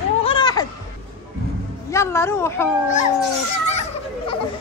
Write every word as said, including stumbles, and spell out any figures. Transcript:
ولا واحد. يلا روحوا.